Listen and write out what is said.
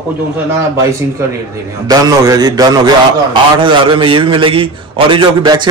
आपको जो है ना 22 इंच का रेट दे रहे हैं। डन हो गया जी, डन हो गया। 8000 रुपये में ये भी मिलेगी। और ये जो आपकी बैक।